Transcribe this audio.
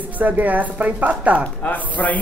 Precisa ganhar essa pra empatar. Ah, pra